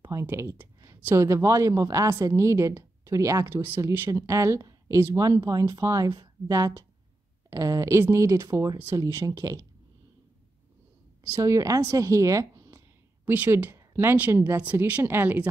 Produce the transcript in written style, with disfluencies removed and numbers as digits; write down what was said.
0.8. So the volume of acid needed to react with solution L is 1.5 that is needed for solution K. So your answer here, we should mention that solution L is